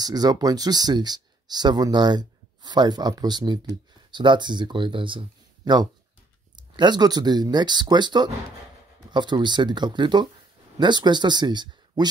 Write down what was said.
0.26795 approximately. So that is the correct answer. Now, let's go to the next question after we set the calculator. Next question says, which